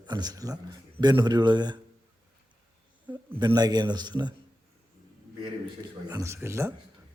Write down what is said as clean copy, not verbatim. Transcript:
ಅನಿಸ್ಲಿಲ್ಲ. ಬೆನ್ನು ಹುರಿ ಒಳಗೆ ಬೆನ್ನಾಗಿ ಅನ್ನಿಸ್ತನ? ಬೇರೆ ವಿಶೇಷವಾಗಿ ಅನಿಸ್ಲಿಲ್ಲ.